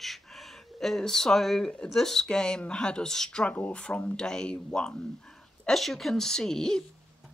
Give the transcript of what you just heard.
So this game had a struggle from day one. As you can see,